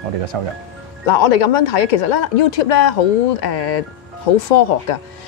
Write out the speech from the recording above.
我哋嘅收入。嗱，我哋咁樣睇，其實咧 YouTube 咧好科學㗎。